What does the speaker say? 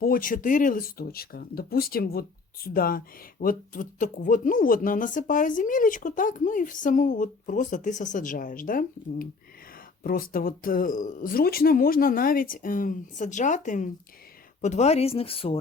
По 4 листочка. Допустим, вот сюда, вот таку, вот, ну вот, насипаю земелечку, так, ну і в саму вот просто ти саджаєш, да? Просто от, зручно можна навіть саджати по два різних сорти.